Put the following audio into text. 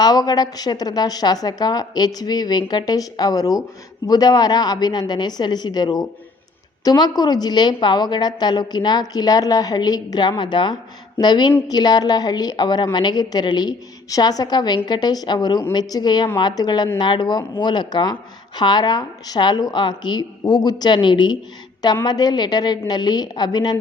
ಪಾವಗಡ ಕ್ಷೇತ್ರದ ಶಾಸಕ ಎಚ್.ವಿ. ವೆಂಕಟೇಶ್ ಅವರು ಬುಧವಾರ ಅಭಿನಂದನೆ ಸಲ್ಲಿಸಿದರು. ತುಮಕೂರು ಜಿಲ್ಲೆ ಪಾವಗಡ ತಾಲೂಕಿನ ಕಿಲಾರ್ಲಹಳ್ಳಿ ಗ್ರಾಮದ ನವೀನ್ ಕಿಲಾರ್ಲಹಳ್ಳಿ ಅವರ ಮನೆಗೆ ತೆರಳಿ ಶಾಸಕ ವೆಂಕಟೇಶ್ ಅವರು ಮೆಚ್ಚುಗೆಯ ಮಾತುಗಳನ್ನಾಡುವ ಮೂಲಕ ಹಾರ, ಶಾಲು ಹಾಕಿ ಹೂಗುಚ್ಛ ನೀಡಿ ತಮ್ಮದೇ ಲೆಟರ್ಹೆಡ್ನಲ್ಲಿ ಅಭಿನಂದನೆ.